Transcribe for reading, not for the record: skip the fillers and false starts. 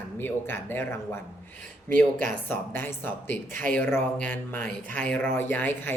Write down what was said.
มีโอกาสได้รางวัล มีโอกาสสอบได้สอบติด ใครรองานใหม่ ใครรอย้ายใคร